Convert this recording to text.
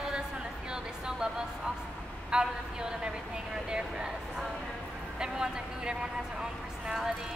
With us on the field, they still love us out of the field and everything, and are there for us. Everyone's a hoot, everyone has their own personality.